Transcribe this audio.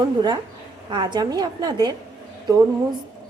বন্ধুরা, আজ আমি আপনাদের তরমুজ